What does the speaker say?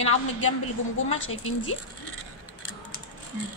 عظمة جنب الجمجمة، شايفين دي؟